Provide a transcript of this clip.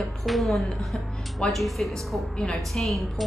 Porn, why do you think it's called, you know, teen porn?